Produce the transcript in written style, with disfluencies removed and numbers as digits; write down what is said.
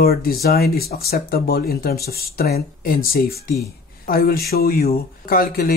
Your design is acceptable in terms of strength and safety. I will show you calculate.